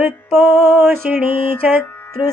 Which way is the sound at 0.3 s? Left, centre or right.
Right.